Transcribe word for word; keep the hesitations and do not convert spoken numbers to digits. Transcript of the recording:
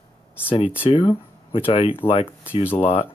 Cine two, which I like to use a lot.